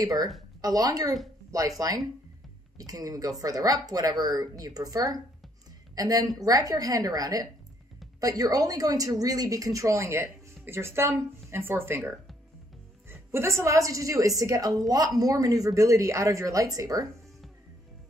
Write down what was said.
Along your lifeline. You can even go further up, whatever you prefer. And then wrap your hand around it, but you're only going to really be controlling it with your thumb and forefinger. What this allows you to do is to get a lot more maneuverability out of your lightsaber.